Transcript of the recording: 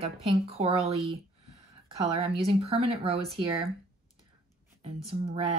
A pink corally color. I'm using Permanent Rose here and some red.